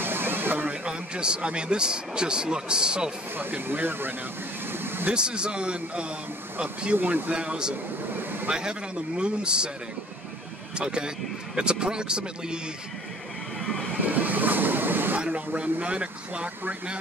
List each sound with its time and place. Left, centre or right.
0.0 s a sound: right
0.8 s a man's voice: centre
3.3 s speech: right
5.1 s a man's voice: centre
7.0 s speech: right
7.3 s a man's voice: centre
8.2 s vehicle: right
8.5 s a man's voice: centre
10.8 s a man's voice: centre
13.9 s waves: right
15.1 s speech: right